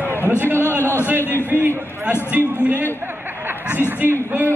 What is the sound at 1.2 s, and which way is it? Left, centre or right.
Speech, left.